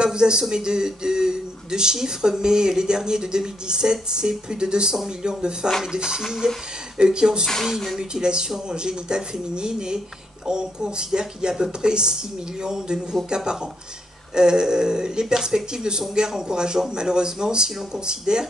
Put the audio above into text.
Pas vous assommer de chiffres, mais les derniers de 2017, c'est plus de 200 millions de femmes et de filles qui ont subi une mutilation génitale féminine et on considère qu'il y a à peu près 6 millions de nouveaux cas par an. Les perspectives ne sont guère encourageantes, malheureusement, si l'on considère